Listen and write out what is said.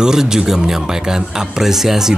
Nur juga menyampaikan apresiasi.